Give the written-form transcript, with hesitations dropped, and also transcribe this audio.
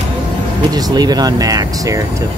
We'll just leave it on max here to